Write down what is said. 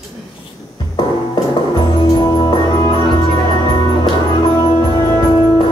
Not too bad.